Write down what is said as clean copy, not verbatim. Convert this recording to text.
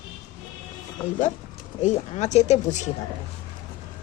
এইবার এই আঁচেতে বসিয়ে রাখবো।